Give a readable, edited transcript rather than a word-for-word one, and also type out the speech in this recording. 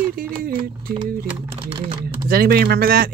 Does anybody remember that?